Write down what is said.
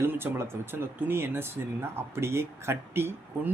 எலுமிச்சம்பழத்தை வச்சு அந்த துணியை என்ன செஞ்சிருங்கன்னா அப்படியே கட்டி கொண்டு.